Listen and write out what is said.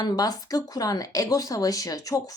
Baskı kuran ego savaşı çok.